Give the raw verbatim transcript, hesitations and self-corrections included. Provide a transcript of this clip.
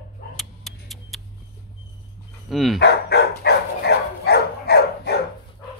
Ừ.